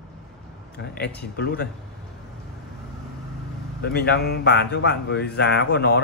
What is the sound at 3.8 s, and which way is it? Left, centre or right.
Speech, left.